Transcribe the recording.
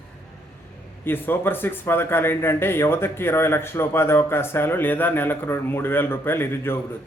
ఈ సూపర్ 6 పథకాలు ఏంటంటే యువతకి 20 లక్షల ఉపాధి అవకాశాలు లేదా నెలకు 3,000 రూపాయలు నిరుద్యోగ భృతి.